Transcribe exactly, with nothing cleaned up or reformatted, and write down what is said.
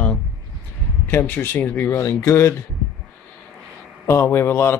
Uh, temperature seems to be running good. Uh, we have a lot of